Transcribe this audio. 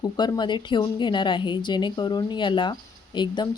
कुकरमध्ये ठेवून घेणार आहे, जेणेकरून याला एकदम.